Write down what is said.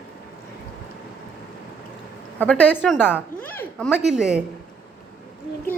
അപ്പൊ ടേസ്റ്റ് ഉണ്ടോ? അമ്മക്കില്ലേ? എനിക്ക്.